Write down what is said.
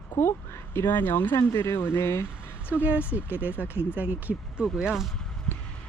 이러한 영상들을 오늘 소개할 수 있게 돼서 굉장히 기쁘고요.